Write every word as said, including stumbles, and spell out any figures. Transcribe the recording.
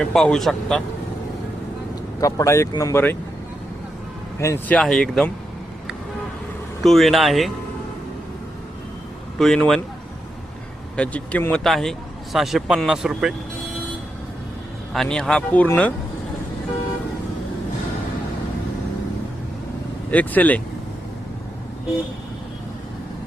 पाहू शकता, कपडा एक नंबर आहे, फॅन्सी आहे एकदम. टू इन आहे, to in one. ह्याची किंमत आहे सहाशे पन्नास रुपये आणि हा पूर्ण एक्सेल आहे.